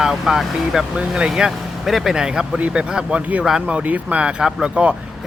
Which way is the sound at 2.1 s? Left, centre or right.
Centre.